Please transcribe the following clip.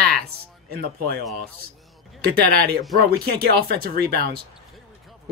ass in the playoffs. Get that out of here. Bro, we can't get offensive rebounds.